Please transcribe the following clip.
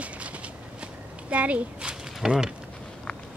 Daddy. Hold on.